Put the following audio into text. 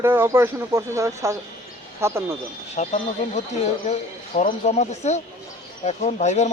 অপারেশনের প্রসেস 57 জন। 57 জন ভর্তি হয়ে ফর্ম জমা দিছে। এখন ভাইবার।